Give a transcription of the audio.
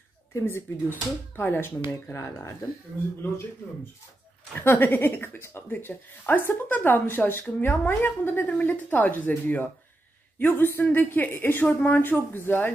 Temizlik videosu paylaşmamaya karar verdim. Temizlik vlog çekmiyor musun? Kocam da ay sapık da dalmış aşkım ya. Manyak mıdır nedir, milleti taciz ediyor. Yok üstündeki eşortman çok güzel.